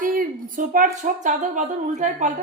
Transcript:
সোফার সব চাদর বাদর উল্টায় পাল্টায়।